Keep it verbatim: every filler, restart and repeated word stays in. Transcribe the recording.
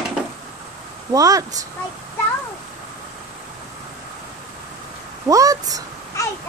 What? My dog. What? Hey.